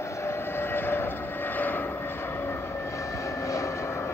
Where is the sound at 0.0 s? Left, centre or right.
Left.